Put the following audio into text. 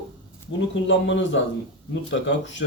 Bunu kullanmanız lazım. Mutlaka kuşlar.